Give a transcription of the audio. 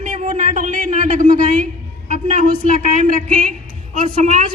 में वो ना डोले ना डगमगाएं, अपना हौसला कायम रखें और समाज।